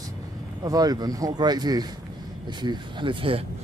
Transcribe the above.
Of Oban. What a great view if you live here.